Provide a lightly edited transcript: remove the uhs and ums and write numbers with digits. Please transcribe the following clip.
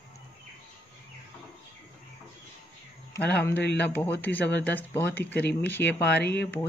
अल्हम्दुलिल्लाह बहुत ही ज़बरदस्त, बहुत ही क्रीमी शेप आ रही है, बहुत।